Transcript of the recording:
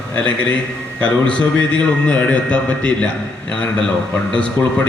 അല്ലെങ്കിൽ കലോത്സവ വേദികളൊന്നും എവിടെ എത്താൻ പറ്റിയില്ല. ഞാനുണ്ടല്ലോ പണ്ട് സ്കൂളിൽ.